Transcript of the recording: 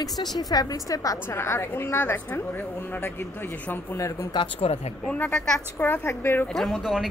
সেই ফ্যাব্রিক্সটাই পাচ্ছেন। আর ওড়না দেখেন, ওড়নাটা কিন্তু এই যে সম্পূর্ণ এরকম কাজ করা থাকবে, ওড়নাটা কাজ করা থাকবে এরকম। এটার মধ্যে অনেক।